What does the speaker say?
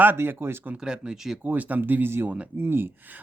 Якоїсь конкретної чи якогось там дивізіона. Ні.